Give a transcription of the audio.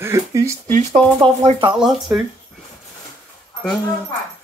You stormed off like that, lad, too.